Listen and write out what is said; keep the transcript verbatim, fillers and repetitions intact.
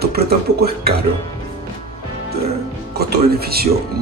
Pero tampoco es caro. Eh, costo-beneficio.